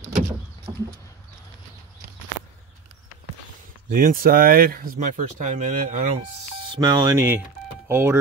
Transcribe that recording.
The inside is my first time in it. I don't smell any odor.